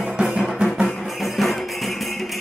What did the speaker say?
(no speech)